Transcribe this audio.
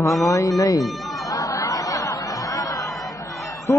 ہوائیں نہیں۔